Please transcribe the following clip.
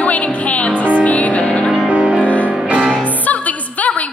You ain't in Kansas neither. Something's very